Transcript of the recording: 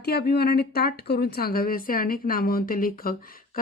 अभिमानाने ताठ करून सांगावे असे अनेक नामवंत लेखक.